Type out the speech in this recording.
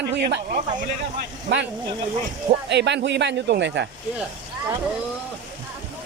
ผู้ใหญ่บ้าน บ้าน เอ้ยบ้านผู้ใหญ่บ้านอยู่ตรงไหนสะ